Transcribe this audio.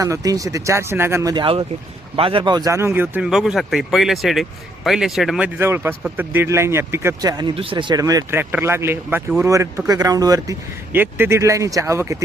300 ते 400 नागांमध्ये आवक आहे. बाजारभाव जाणून घेऊ. तुम्ही बघू शकता, हे पहिलं शेड आहे. पहिल्या शेडमध्ये जवळपास फक्त 1.5 लाईन या पिकअपच्या आणि दुसऱ्या शेडमध्ये ट्रॅक्टर लागले. बाकी उर्वरित फक्त ग्राउंडवरती 1 ते 1.5 लाईनीची आवक आहे.